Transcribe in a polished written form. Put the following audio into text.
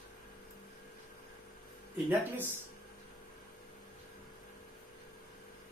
A necklace.